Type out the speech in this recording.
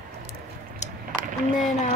And then I